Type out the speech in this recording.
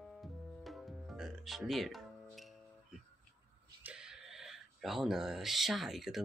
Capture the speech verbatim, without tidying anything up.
嗯，是猎人。嗯，然后呢，下一个登。